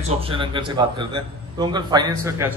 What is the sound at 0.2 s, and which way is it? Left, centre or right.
A man's voice, centre.